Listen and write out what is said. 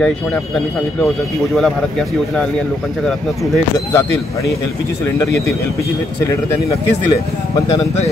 ज्या हिशोबाने त्यांनी सांगितलं होतं की उज्ज्वला भारत गॅस योजना आली आणि लोकांच्या घरातनं चुल्हे जातील आणि LPG cylinder येतील. LPG cylinder त्यांनी नक्कीच दिले, पण त्यानंतर.